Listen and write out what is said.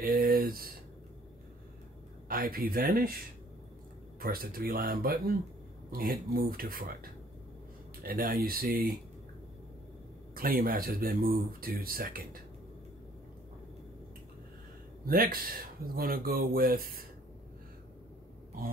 Is IPVanish. Press the three-line button and hit move to front. And now you see CleanMaster has been moved to second. Next, we're going to go with